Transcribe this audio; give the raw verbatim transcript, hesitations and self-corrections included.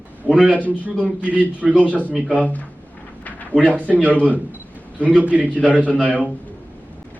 오늘 아침 출근길이 즐거우셨습니까? 우리 학생 여러분, 등교길이 기다려졌나요?